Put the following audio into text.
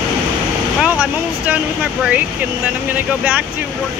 Well, I'm almost done with my break, and then I'm going to go back to working.